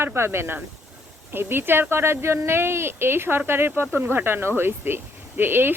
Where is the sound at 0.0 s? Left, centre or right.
Right.